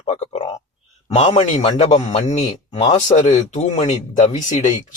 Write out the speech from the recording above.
பார்க்க போறோம். மாமணி மண்டபம் மன்னி மாசரு தூமணி தவிசிடை.